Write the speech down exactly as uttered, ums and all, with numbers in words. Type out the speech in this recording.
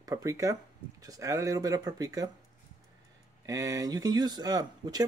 Paprika. Just add a little bit of paprika. And you can use uh, whichever.